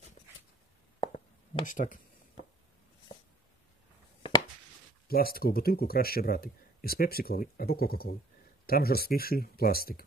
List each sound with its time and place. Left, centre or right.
1.0 s plop: left
1.7 s speech: left
5.0 s speech: left